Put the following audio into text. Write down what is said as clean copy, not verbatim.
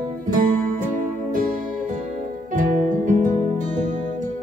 (no speech)